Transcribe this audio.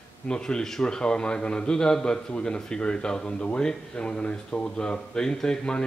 Not really sure how am I gonna do that, but we're gonna figure it out on the way. Then we're gonna install the intake manifold.